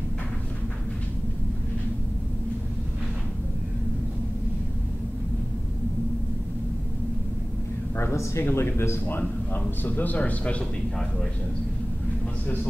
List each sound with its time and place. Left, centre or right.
8.0 s speech: left
9.8 s speech: left